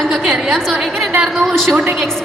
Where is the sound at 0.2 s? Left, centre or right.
Centre.